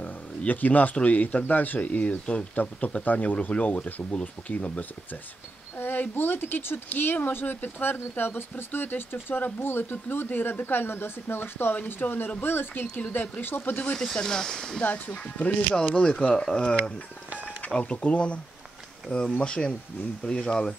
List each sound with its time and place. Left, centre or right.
0.5 s speech: left
5.8 s speech: left
11.7 s speech: left
13.9 s speech: centre
14.8 s speech: left
17.7 s speech: left